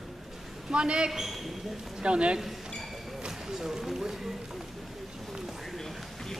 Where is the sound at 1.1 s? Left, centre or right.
Centre.